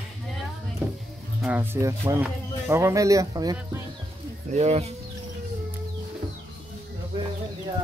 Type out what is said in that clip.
Así es, bueno. Vamos, familia, también. Adiós.